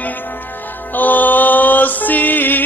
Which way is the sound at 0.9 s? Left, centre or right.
Left.